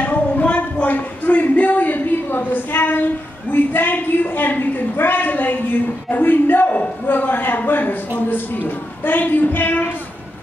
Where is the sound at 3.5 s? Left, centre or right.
Left.